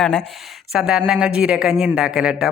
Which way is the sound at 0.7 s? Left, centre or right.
Centre.